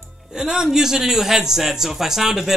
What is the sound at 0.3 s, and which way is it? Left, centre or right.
A man's voice, right.